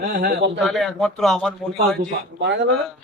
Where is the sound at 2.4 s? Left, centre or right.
Right.